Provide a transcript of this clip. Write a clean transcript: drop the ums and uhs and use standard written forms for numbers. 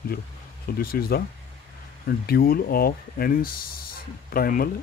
0. So this is the dual of any primal.